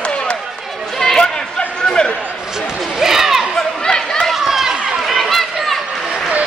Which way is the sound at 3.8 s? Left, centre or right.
Centre.